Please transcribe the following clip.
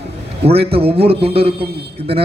உழைத்த ஒவ்வொரு தொண்டருக்கும் இந்த.